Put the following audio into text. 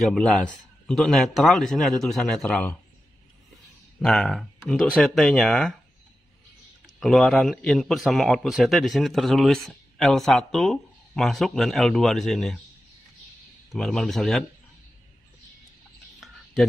13. Untuk netral di sini ada tulisan netral. Nah, untuk CT-nya, keluaran input sama output CT di sini tertulis L1 masuk dan L2 di sini. Teman-teman bisa lihat. Jadi